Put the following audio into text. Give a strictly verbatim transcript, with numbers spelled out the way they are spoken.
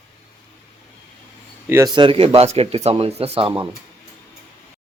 ఇది వచ్చేసరికి బాస్కెట్కి సంబంధించిన సామాను.